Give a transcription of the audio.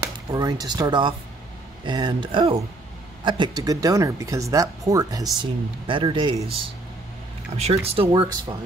We're going to start off and, oh, I picked a good donor because that port has seen better days. I'm sure it still works fine.